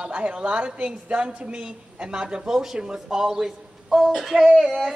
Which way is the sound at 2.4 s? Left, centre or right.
Centre.